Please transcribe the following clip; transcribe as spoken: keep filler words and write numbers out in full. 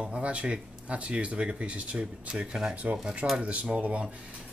I've actually had to use the bigger pieces to, to connect up. I tried with the smaller one.